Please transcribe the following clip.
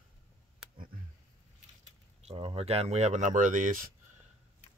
So again, we have a number of these.